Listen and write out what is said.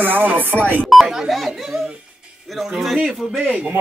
On a flight. You hit for big.